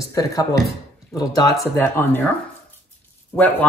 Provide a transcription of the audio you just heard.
Just put a couple of little dots of that on there. Wet